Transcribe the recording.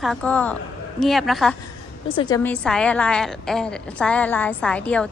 ค่ะก็เงียบนะคะ รู้สึกจะมีสายอะไรสายเดียว